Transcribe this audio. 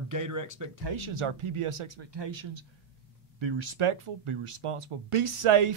Gator expectations, our PBS expectations. Be respectful, be responsible, be safe.